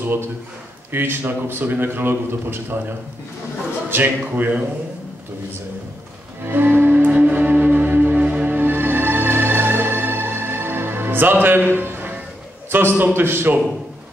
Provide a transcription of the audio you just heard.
Złoty. Idź nakup sobie nekrologów do poczytania. Dziękuję. Do widzenia. Zatem, co z tą teściową?